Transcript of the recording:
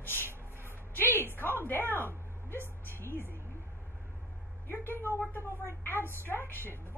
Jeez, calm down. I'm just teasing. You're getting all worked up over an abstraction. The